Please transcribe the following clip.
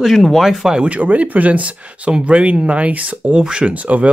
Wi-Fi, which already presents some very nice options available.